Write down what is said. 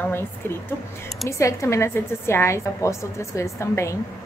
Não é inscrito. Me segue também nas redes sociais, eu posto outras coisas também.